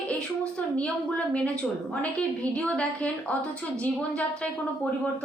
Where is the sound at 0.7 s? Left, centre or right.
Centre.